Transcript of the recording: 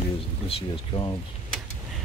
This year's calves.